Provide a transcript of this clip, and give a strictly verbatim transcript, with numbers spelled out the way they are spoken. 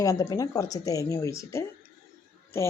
വന്ന പിന്നെ കുറച്ച് തേങ്ങ ഒഴിച്ചിട്ട്.